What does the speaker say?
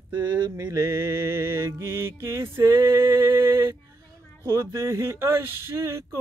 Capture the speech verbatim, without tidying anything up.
मिलेगी किसे, खुद ही अश्कों।